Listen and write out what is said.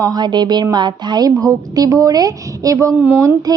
মহাদেবের মাথায় ভক্তি ভরে এবং মন থেকে।